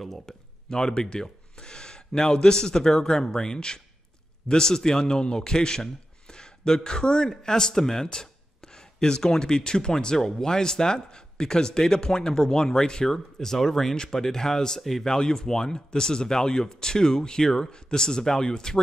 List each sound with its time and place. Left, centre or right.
0.1 s speech: left
13.9 s speech: left
14.8 s speech: centre
15.0 s speech: left